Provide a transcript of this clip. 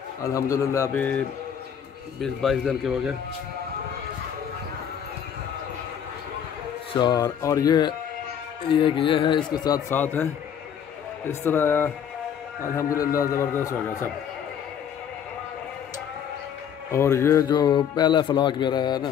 अल्हम्दुलिल्लाह अभी 20-22 दिन के हो गए। 4 और ये एक ये है, इसके साथ साथ है। इस तरह अल्हम्दुलिल्लाह ज़बरदस्त हो गया सब। और ये जो पहला फ्लॉक मेरा है ना।